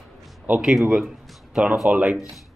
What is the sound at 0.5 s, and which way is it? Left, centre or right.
A man's voice, centre.